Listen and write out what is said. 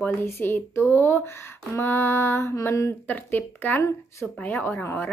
Polisi itu menertibkan supaya orang-orang